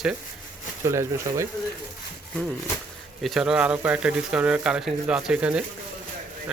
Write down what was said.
চলে আসবেন সবাই। এছাড়াও আরও কয়েকটা ডিসকাউন্টের কালেকশন কিন্তু আছে এখানে।